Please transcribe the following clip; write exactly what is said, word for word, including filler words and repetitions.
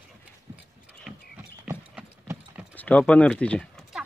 Stop നിർത്തിച്ച്.